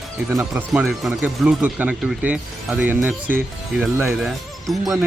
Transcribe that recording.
ಇದನ್ನು ಪ್ರೆಸ್ ಮಾಡಿ ಇಟ್ಕೊಳಕ್ಕೆ Bluetooth connectivity, ಅದು NFC ಇದೆಲ್ಲ ಇದೆ. ತುಂಬಾ.